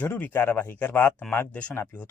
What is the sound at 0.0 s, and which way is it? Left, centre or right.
Speech, left.